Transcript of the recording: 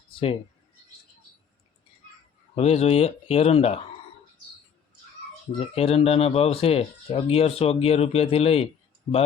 છે. હવે જોઈએ એરંડા. જે એરંડાના ભાવ છે તે 1111 રૂપિયાથી લઈ.